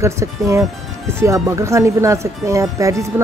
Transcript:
कर सकते हैं, इसे आप बाकरखानी बना सकते हैं, पैटीज़ बना।